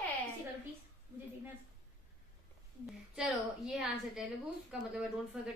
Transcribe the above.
इसी करो प्लीज, मुझे देखना है। चलो, ये है आंसर तेलुगु का मतलब है don't forget.